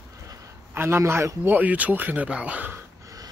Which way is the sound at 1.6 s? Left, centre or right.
Right.